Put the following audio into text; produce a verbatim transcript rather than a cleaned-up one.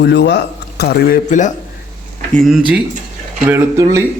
ഉലുവ, കറിവേപ്പില, ഇഞ്ചി, വെളുത്തുള്ളി.